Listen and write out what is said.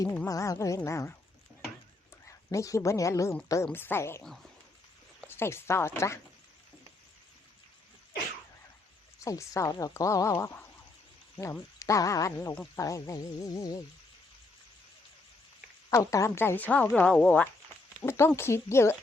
กินมากเลยนะ ในคลิปวันนี้ลืมเติมแสง ใส่ซอสจ้ะ ใส่ซอสแล้วก็น้ำตาลลงไปเลย เอาตามใจชอบเราอะ ไม่ต้องคิดเยอะ